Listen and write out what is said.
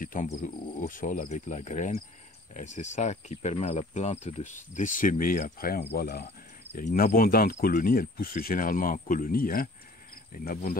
Qui tombe au sol avec la graine. C'est ça qui permet à la plante de s'aimer après. On voit là, il y a une abondante colonie, elle pousse généralement en colonie, hein. Une abondante.